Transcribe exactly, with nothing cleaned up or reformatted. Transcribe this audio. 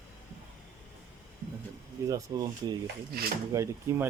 দেখেন গিজাস পর্যন্ত হয়ে গেছে। গাড়িটা কি মার।